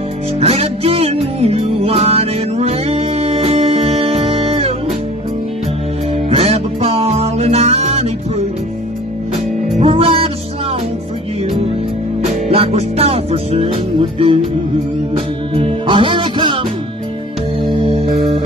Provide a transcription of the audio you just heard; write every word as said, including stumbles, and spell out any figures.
Straight up genuine and real. Grab a ball and ninety proof. We'll write a song for you like Kristofferson would do. Oh, here they come.